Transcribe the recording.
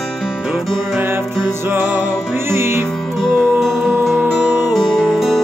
No more afters all before.